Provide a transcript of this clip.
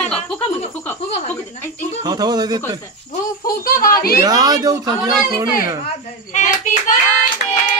फूका मुन्नी, फूका। फूको भाभी। हाथ हवा दे देते। फूको भाभी। यार जो सजिया थोड़ी है। Happy birthday.